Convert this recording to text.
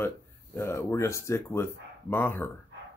But we're going to stick with Maher.